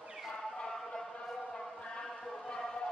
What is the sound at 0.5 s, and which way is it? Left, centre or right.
Chant, left.